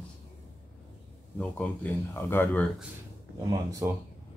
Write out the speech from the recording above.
No complaint. A God works. Yeah, man, so.